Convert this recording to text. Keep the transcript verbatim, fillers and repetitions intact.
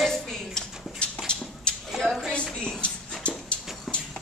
Crispy. Yo, Crispy.